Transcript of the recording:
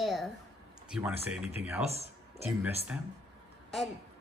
Do you want to say anything else? Do you miss them? And.